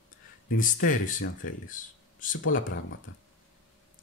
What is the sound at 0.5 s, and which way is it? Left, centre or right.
Speech, left.